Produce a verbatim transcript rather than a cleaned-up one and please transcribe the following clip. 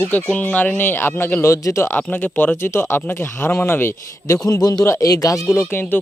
বুকে কোনো নারী নেই, আপনাকে লজ্জিত, আপনাকে পরাজিত, আপনাকে হার মানাবে। দেখুন বন্ধুরা, এই গাছগুলো কিন্তু।